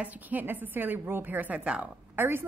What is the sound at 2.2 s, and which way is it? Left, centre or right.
Speech, right.